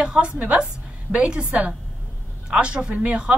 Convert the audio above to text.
خصم بس بقية السنة، 10% خصم.